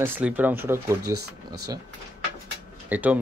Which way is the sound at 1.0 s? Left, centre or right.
Right.